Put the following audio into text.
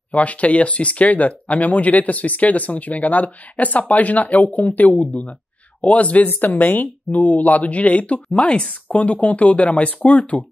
Eu acho que aí é a sua esquerda, a minha mão direita é a sua esquerda, se eu não estiver enganado. Essa página é o conteúdo, né? Ou às vezes também no lado direito, mas quando o conteúdo era mais curto,